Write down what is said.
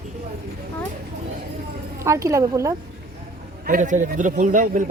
আর কি লাগবে বললাম? হয়ে গেছে, হয়ে গেছে। দুটো ফুল দাও, বেল।